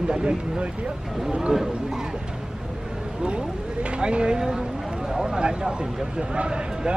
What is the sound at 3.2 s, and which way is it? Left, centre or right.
Speech, right.